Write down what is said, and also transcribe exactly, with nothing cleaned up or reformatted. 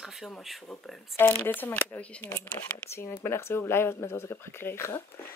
Ga filmen als je voorop bent. En dit zijn mijn cadeautjes en die wil ik nog even laten zien. Ik ben echt heel blij met wat ik heb gekregen.